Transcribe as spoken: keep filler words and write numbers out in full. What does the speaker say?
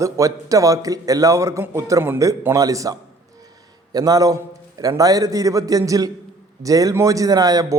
ഒറ്റ വാക്കിൽ എല്ലാവർക്കും ഉത്തരമുണ്ട്, മൊണാലിസ. എന്നാലോ രണ്ടായിരത്തി ഇരുപത്തിയഞ്ചിൽ ജയിൽ മോചിതനായ.